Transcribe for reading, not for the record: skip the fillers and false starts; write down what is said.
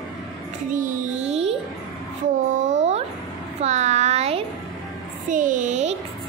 3, 4, 5, 6.